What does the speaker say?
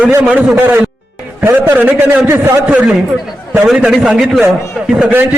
माणूस उभा राहिला. खरं तर अनेकांनी आमची साथ सोडली. त्यावेळी त्यांनी सांगितलं की सगळ्यांची.